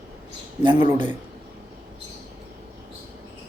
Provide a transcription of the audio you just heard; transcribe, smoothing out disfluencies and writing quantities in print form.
ഞങ്ങളുടെ.